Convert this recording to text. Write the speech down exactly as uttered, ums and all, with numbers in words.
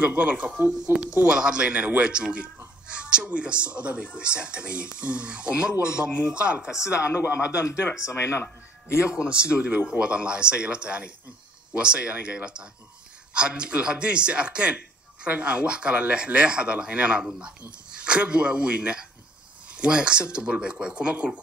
Gobolka ku ku ku wada hadlaynana waa joogeen. Jawiga socda bay ku xisaabtamayeen oo mar walba muuqaalka sida anagu ama haddaanu debac samaynana iyakuna sidoodii bay wax u wadan lahay. Say ila tahay aniga, waa say aniga ila tahay. Had- haddayse arkeen rag aan wax kala leexleexada lahayn inaanu nahay rag waaweyna, waa acceptable bay ku kuma kul.